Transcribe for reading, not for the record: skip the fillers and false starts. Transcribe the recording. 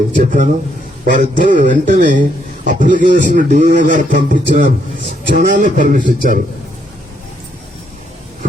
చెప్పాను. వారిద్దరూ వెంటనే అప్లికేషన్ DO గారు పంపించిన క్షణాల్లో పర్మిషన్ ఇచ్చారు.